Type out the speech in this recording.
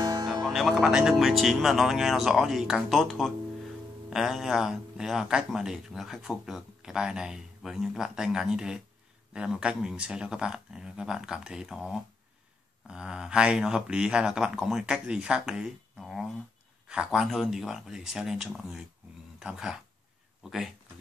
Còn nếu mà các bạn đánh được 19 mà nó nghe nó rõ thì càng tốt thôi. Đấy là cách mà để chúng ta khắc phục được cái bài này với những cái bạn tay ngắn như thế. Đây là một cách mình share cho các bạn, nếu các bạn cảm thấy nó hay, nó hợp lý, hay là các bạn có một cách gì khác đấy nó khả quan hơn thì các bạn có thể share lên cho mọi người cùng tham khảo. Ok.